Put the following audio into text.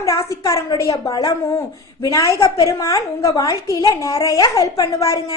ராசிக்காரங்களுடைய பலமும். விநாயக பெருமான் உங்க வாழ்க்கையில நிறைய ஹெல்ப் பண்ணுவாருங்க.